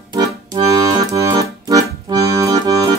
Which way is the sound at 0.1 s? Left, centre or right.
Centre.